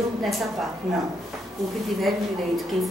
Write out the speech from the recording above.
Nessa parte, não. O que tiver direito, quem